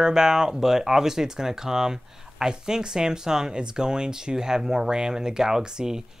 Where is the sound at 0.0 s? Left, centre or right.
Centre.